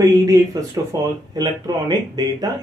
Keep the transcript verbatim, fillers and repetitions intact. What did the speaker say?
E D I first of all? Electronic Data.